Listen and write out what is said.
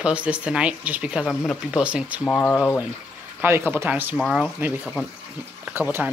Post this tonight just because I'm going to be posting tomorrow and probably a couple times tomorrow, maybe a couple times.